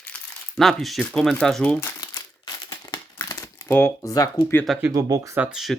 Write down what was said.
Napiszcie w komentarzu po zakupie takiego boksa 3.